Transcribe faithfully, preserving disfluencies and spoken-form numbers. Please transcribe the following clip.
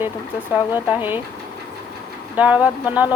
तुमचं स्वागत आहे. डाळ भात बनवला.